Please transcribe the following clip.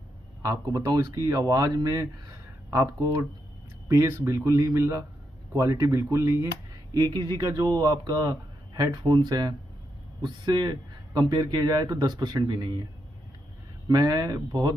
आपको बताऊं, इसकी आवाज़ में आपको बेस बिल्कुल नहीं मिल रहा, क्वालिटी बिल्कुल नहीं है। AKG का जो आपका हेडफोन्स हैं उससे कंपेयर किया जाए तो 10% भी नहीं है। मैं बहुत।